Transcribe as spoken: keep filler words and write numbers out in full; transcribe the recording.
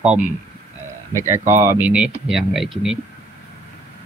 Ecom, eh, mic Ecom ini yang kayak gini.